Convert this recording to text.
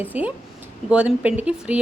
గోధుమ పిండికి ఫ్రీ.